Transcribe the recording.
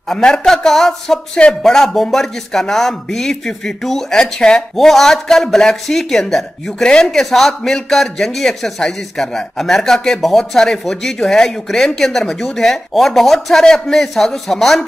America का सबसे बड़ा बॉम्बर जिसका नाम B-52H है, वो आजकल ब्लैक सी के अंदर यूक्रेन के साथ मिलकर जंगी एक्सरसाइजेस कर रहा है। अमेरिका के बहुत सारे फौजी जो है यूक्रेन के अंदर मौजूद है और बहुत सारे अपने साजो सामान।